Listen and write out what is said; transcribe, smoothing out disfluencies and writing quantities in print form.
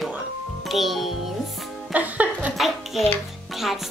Want? These. I give cats.